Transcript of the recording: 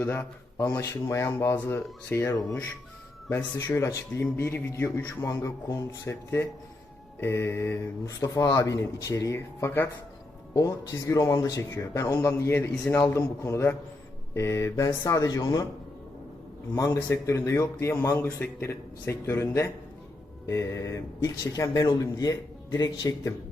Videoda anlaşılmayan bazı şeyler olmuş. Ben size şöyle açıklayayım. Bir video 3 manga konsepti Mustafa abinin içeriği. Fakat o çizgi romanda çekiyor. Ben ondan yine de izin aldım bu konuda. Ben sadece onu manga sektöründe yok diye manga sektöründe ilk çeken ben olayım diye direkt çektim.